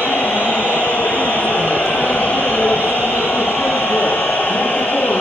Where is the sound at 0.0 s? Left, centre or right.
Left.